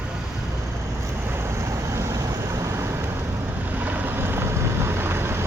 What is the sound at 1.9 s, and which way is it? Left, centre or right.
Vehicle, right.